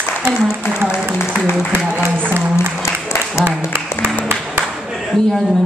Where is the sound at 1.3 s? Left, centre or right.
Right.